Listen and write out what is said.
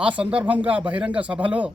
ఆ సందర్భంగా బహిరంగ సభలో.